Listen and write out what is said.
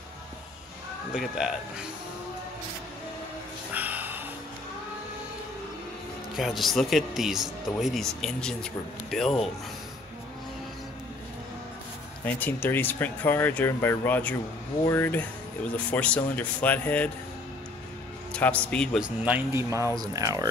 Look at that. God, just look at these, the way these engines were built. 1930 sprint car driven by Rodger Ward. It was a four-cylinder flathead. Top speed was 90 miles an hour.